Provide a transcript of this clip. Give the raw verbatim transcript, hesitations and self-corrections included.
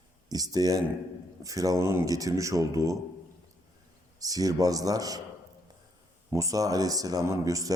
İsteyen Firavun'un getirmiş olduğu sihirbazlar Musa Aleyhisselam'ın gösterdiği.